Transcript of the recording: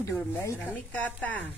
Ra mí kata.